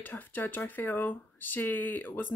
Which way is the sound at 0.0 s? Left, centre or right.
Left.